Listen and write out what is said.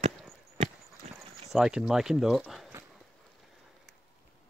Sakin makin de o.